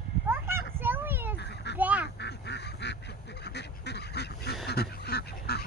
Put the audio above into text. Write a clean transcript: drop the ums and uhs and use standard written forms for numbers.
Look at Silly is back.